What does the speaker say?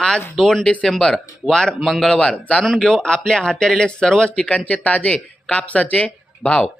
आज 2 डिसेंबर, वार मंगळवार. जाणून घेऊ आपल्या हाती आलेले सर्वच ठिकाणचे ताजे कापसाचे भाव.